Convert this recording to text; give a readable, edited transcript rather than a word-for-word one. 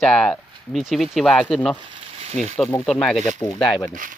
จะมีชีวิตชีวาขึ้นเนาะ นี่ต้นมงต้นไม้ก็จะปลูกได้บัดนี้